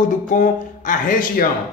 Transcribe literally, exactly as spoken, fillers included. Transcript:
Com a região.